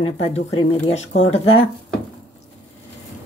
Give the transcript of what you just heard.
Είναι παντού κρεμμύδια σκόρδα.